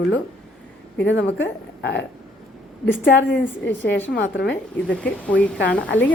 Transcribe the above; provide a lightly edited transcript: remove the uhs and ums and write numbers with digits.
ഉള്ളൂ. പിന്നെ നമുക്ക് ഡിസ്ചാർജ് ചെയ്തതിന് ശേഷം മാത്രമേ ഇതൊക്കെ പോയി കാണാം. അല്ലെങ്കിൽ.